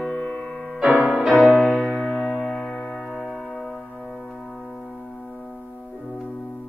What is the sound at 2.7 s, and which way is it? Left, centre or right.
Music, left.